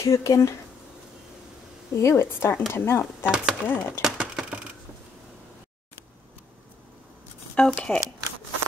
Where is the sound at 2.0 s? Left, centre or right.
Left.